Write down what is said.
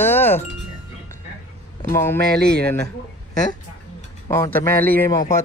อ มองแม่ลี่นั่นนะฮะ มองแต่แม่ลี่ไม่มองพ่อ